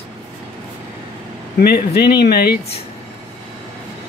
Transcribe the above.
Vinimates.